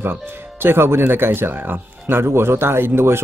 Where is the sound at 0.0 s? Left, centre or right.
Right.